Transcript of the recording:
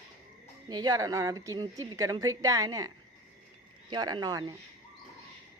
เนี่ยยอดอ่อนๆเอาไปกินจิ้มกับน้ำพริกได้เนี่ย ยอดอ่อนๆเนี่ย